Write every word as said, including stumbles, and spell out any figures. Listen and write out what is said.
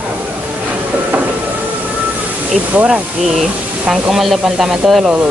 Y por aquí están como el departamento de los dulces.